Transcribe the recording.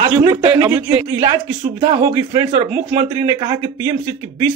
आधुनिक तकनीकी युक्त इलाज की सुविधा होगी फ्रेंड्स। और मुख्यमंत्री ने कहा कि पीएमसीएच की 20।